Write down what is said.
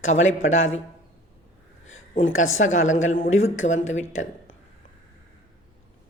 கவலைப்படாதே, உன் கஷ்டகாலங்கள் முடிவுக்கு வந்துவிட்டது.